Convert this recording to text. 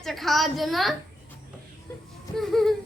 খাওয়ার জন্য।